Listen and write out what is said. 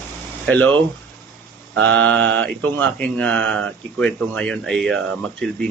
Hello. Itong aking kikwento ngayon ay magsilbing